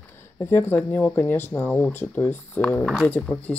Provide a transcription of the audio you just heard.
Эффект от него, конечно, лучше. То есть дети практически